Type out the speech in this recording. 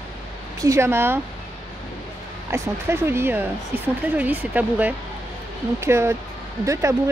Pyjama. Ah, ils sont très jolis. Ils sont très jolis ces tabourets. Donc deux tabourets.